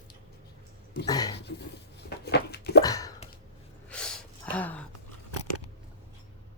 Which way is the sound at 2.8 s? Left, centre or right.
Centre.